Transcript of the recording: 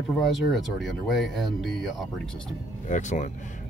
Hypervisor, it's already underway, and the operating system. Excellent.